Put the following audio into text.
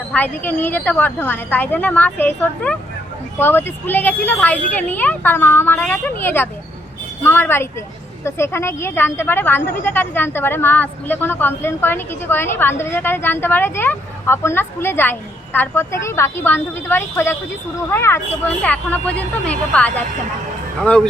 ভাইজিকে নিয়ে যেতে বর্ধমানে, তাই জন্য মা সেই সর্তে পরবর্তী স্কুলে গেছিলো ভাইজিকে নিয়ে, তার মামা মারা গেছে, নিয়ে যাবে মামার বাড়িতে। তো সেখানে গিয়ে জানতে পারে, বান্ধবীদের কাছে জানতে পারে, মা স্কুলে কোনো কমপ্লেন করেনি, কিছু করেনি, বান্ধবীদের কাছে জানতে পারে যে অপর্ণা স্কুলে যায়নি। তারপর থেকেই বাকি বান্ধবীদের বাড়ি খোঁজাখুঁজি শুরু হয়, আজকে পর্যন্ত এখনও পর্যন্ত মেয়েকে পাওয়া যাচ্ছে না। থানা।